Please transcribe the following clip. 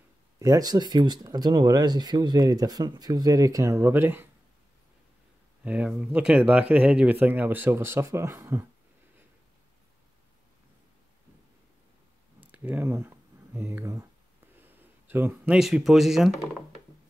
He actually feels, I don't know what it is, he feels very different, feels very kind of rubbery. Looking at the back of the head, you would think that was Silver Surfer. Yeah, man, there you go. So, nice wee poses in.